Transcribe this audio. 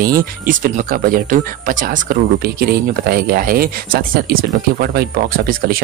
इस फिल्म का बजट 50 करोड़ रुपए की रेंज में बताया गया है। साथ ही साथ इस फिल्म के world wide box office collection।